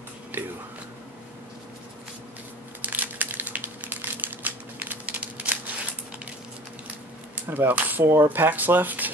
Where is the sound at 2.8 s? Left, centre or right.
Right.